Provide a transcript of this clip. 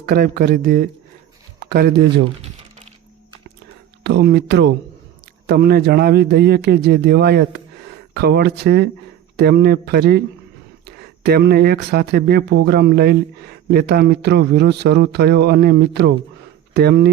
Subscribe કરી દેજો. તો મિત્રો, તમને જણાવી દઈએ કે જે દેવાયત ખવડ છે તેમને એક સાથે બે પ્રોગ્રામ લઈ લેતા મિત્રો વિરોધ શરૂ થયો અને મિત્રો, તેમની.